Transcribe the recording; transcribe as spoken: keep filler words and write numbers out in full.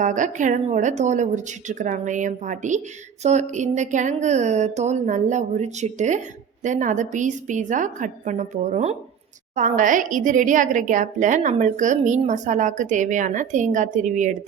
கிழங்கோட தோலை உரிச்சிட்ருக்குறாங்க என் பாட்டி. ஸோ இந்த கிழங்கு தோல் நல்லா உரிச்சிட்டு தென் அதை பீஸ் பீஸாக கட் பண்ண போகிறோம். வாங்க, இது ரெடி ஆகிற கேப்பில் நம்மளுக்கு மீன் மசாலாவுக்கு தேவையான தேங்காய் திருவி எடுத்து.